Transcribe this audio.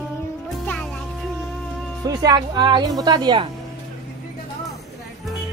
सुई से आगे बुता दिया।